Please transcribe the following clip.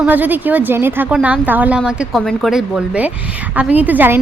তোমরা যদি কেউ জেনে থাকো নাম, তাহলে আমাকে কমেন্ট করে বলবে। আমি কিন্তু জানি।